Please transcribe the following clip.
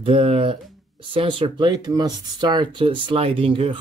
The sensor plate must start sliding.